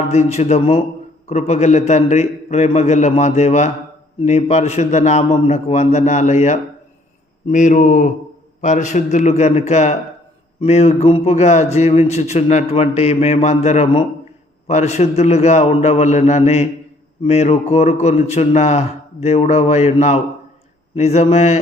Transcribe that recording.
ప్రార్థించుదము. కృపగల తండ్రి, ప్రేమగల మా దేవ, నీ పరిశుద్ధ నామం నాకు వందనాలయ్యా. మీరు పరిశుద్ధులు గనుక మేము గుంపుగా జీవించుచున్నటువంటి మేమందరము పరిశుద్ధులుగా ఉండవలెనని మీరు కోరుకొనుచున్న దేవుడవై ఉన్నావు. నిజమే.